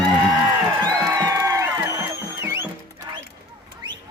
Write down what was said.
జరిగింది.